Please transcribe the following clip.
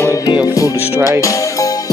One year full of strife.